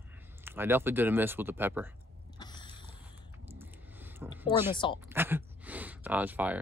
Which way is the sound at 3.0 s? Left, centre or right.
Centre.